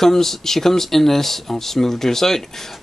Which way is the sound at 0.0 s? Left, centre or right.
Centre.